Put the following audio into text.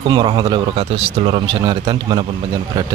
Warahmatullahi wabarakatuh. Sedulur Omsen Ngaritan dimanapun panjenengan berada.